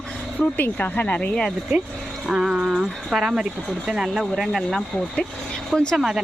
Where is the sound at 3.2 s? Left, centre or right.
Centre.